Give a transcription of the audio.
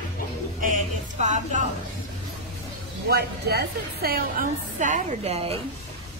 And it's $5. What doesn't sell on Saturday